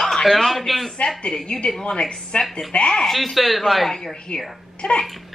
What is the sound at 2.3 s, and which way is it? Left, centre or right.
Speech, left.